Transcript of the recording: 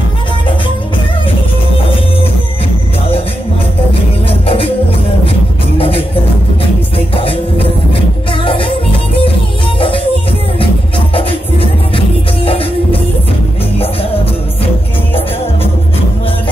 గాలి మాటలేల పిల్ల, గుండె తలుపు తీస్తే కాదా?